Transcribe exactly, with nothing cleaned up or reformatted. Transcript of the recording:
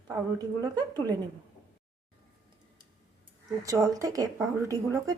পাউরুটিগুলোকে তুলে নেব। জল থেকে পাউরুটিগুলোকে।